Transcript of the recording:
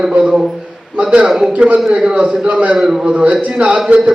ಇರ್ಬೋದು, ಮತ್ತೆ ಮುಖ್ಯಮಂತ್ರಿ ಆಗಿರುವ ಸಿದ್ದರಾಮಯ್ಯ ಇರ್ಬೋದು, ಹೆಚ್ಚಿನ ಆದ್ಯತೆ.